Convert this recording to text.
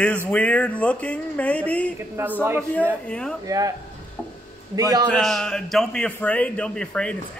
Is weird looking, maybe. Getting that light, some of you, yeah. Yeah. But don't be afraid. Don't be afraid. It's